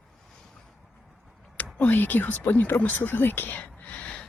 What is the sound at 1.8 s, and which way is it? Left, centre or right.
Speech, left.